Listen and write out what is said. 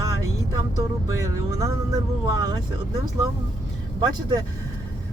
Їй там то робили, вона нервувалася. Одним словом, бачите,